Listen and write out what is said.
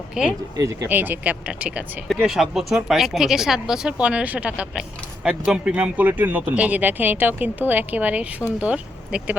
ওকে, এই যে ক্যাপটা। এই যে ক্যাপটা, ঠিক আছে। থেকে 7 বছর প্রাইস 1 থেকে 7 বছর 1500 টাকা প্রায়। একদম প্রিমিয়াম কোয়ালিটির নতুন। এই যে দেখেন, এটাও কিন্তু একেবারে সুন্দর দেখতে।